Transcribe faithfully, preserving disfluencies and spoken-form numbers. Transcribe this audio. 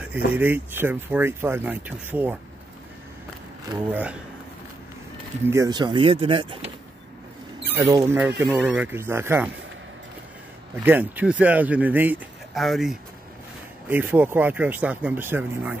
eight eight eight, seven four eight, five nine two four. Or uh, you can get us on the internet at all American Auto Wreckers dot com. Again, two thousand eight Audi A four Quattro, stock number seventy-nine.